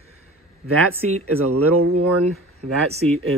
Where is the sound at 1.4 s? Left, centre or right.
Right.